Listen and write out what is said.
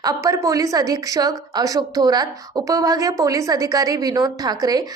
Upper police अधीक्षक अशोक थोरात, उपविभागीय police अधिकारी विनोद ठाकरे.